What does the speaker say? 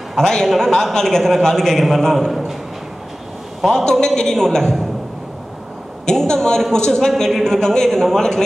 அதான் என்னன்னா நாற்காலிக்கு எத்தனை காலு கேட்குற மாதிரி தான் அது. பார்த்தோன்னே தெரியணும்ல. இந்த மாதிரி கொஸ்டின்ஸ்லாம் கேட்டுட்டு இருக்காங்க. இது நம்மளால்.